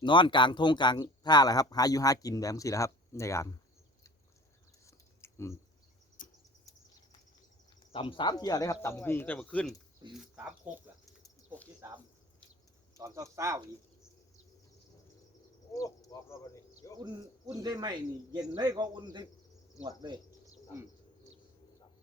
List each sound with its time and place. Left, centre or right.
0.0 s speech: centre
4.9 s a sound: centre
6.2 s cricket: left
7.9 s speech: centre
13.0 s speech: centre
15.7 s speech: centre
17.0 s speech: centre
20.0 s cricket: centre